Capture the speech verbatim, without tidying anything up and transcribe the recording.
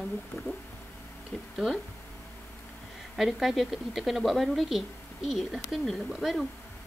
Buku tu. Okey, betul. Adakah dia kita kena buat baru lagi? Iyalah, kenalah buat baru.